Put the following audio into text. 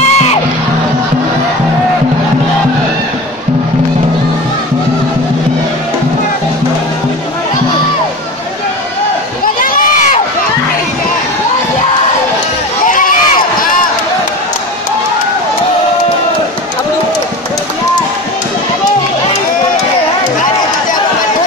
Apa tu?